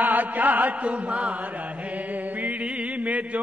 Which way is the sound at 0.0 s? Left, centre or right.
Right.